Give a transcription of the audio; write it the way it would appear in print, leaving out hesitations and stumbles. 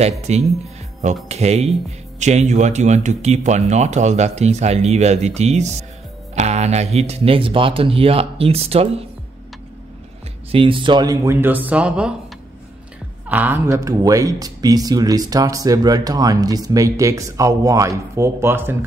I think. Okay, change what you want to keep or not. All the things I leave as it is, and I hit next button here, install. See, installing Windows Server, and we have to wait. PC will restart several times. This may take a while. 4%